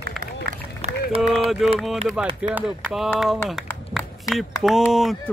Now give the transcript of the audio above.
Todo mundo batendo palma. Que ponto!